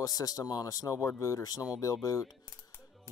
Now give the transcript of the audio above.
System on a snowboard boot or snowmobile boot.